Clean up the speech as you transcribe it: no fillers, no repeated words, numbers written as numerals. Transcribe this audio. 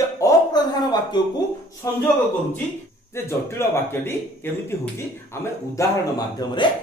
ଅପ୍ରଧାନ ବାକ୍ୟକୁ ସଂଯୋଗ କରୁଛି। ଯେ ଜଟିଳ ବାକ୍ୟଟି କେମିତି ହଉଛି, ଆମେ ଉଦାହରଣ ମାଧ୍ୟମରେ।